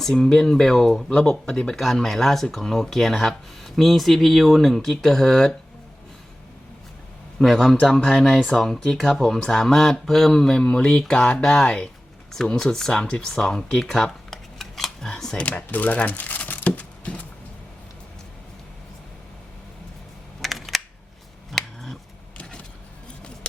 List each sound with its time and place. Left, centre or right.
0.1 s speech: centre
7.3 s speech: centre
15.4 s crumpling: left
20.4 s camera: centre
21.5 s finger snapping: centre